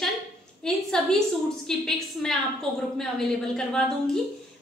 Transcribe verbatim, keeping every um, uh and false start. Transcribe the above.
इन सभी सूट्स की पिक्स मैं आपको ग्रुप में अवेलेबल करवा दूंगी।